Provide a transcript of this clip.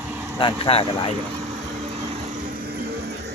ร้านค้าก็หลายอยู่ครับ